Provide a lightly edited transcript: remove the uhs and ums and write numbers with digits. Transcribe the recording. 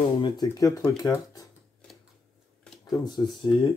Vous mettez 4 cartes, comme ceci.